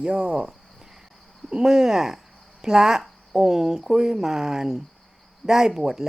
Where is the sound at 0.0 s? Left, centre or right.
Right.